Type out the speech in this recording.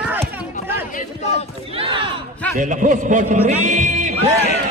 De La Cruz for three.